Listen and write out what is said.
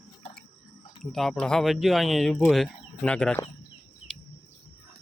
તો આપણો હા જો અહીંયા ઊભો છે નાગરાજ.